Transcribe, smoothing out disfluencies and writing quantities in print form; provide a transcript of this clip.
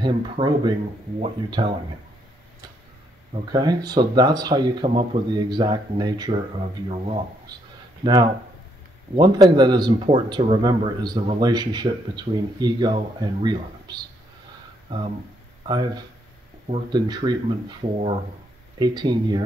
Him probing what you're telling him. Okay, so that's how you come up with the exact nature of your wrongs. Now, one thing that is important to remember is the relationship between ego and relapse. I've worked in treatment for 18 years.